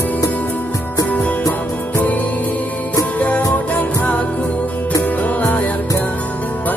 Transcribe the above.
Apa mungkin kau dan aku melayarkan.